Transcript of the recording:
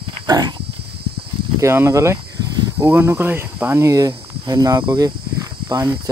के गर्नको लागि, उ गर्नको लागि पानी हेर्न आएको कि पानी।